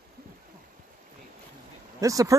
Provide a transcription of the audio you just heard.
This is a